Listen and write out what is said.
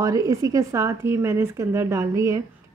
और इसी के साथ ही मैंने इसके अंदर डाल ली है।